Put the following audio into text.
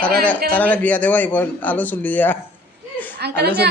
তারারে বিয়া দেওয়াইব আলু চুলিয়া। আলু।